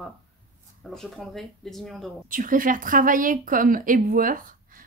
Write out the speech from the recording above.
Alors je prendrai les 10 millions d'euros. Tu préfères travailler comme éboueur?